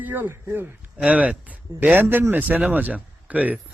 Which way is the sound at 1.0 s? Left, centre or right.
Centre.